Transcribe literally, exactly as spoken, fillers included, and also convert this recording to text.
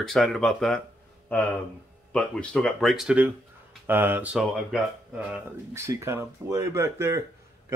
Excited about that. Um, but we've still got brakes to do. Uh, so I've got, uh, you can see kind of way back there,